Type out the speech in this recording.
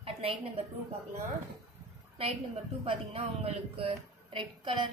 At night number 2 பார்க்கலாம். Night number 2 பார்த்தீங்கன்னா உங்களுக்கு ரெட் கலர்.